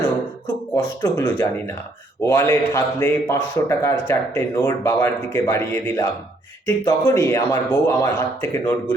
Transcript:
খুব কষ্ট হলো জানি না। ওয়ালেট হাতলে 500 টাকার 4টে নোট বাবার দিকে বাড়িয়ে দিলাম। ঠিক তখনই আমার বউ আমার হাত থেকে নোটগুলো।